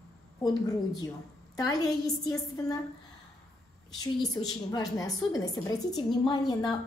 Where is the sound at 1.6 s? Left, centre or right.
Centre.